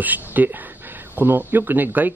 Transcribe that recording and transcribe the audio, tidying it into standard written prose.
そして、このよくね、外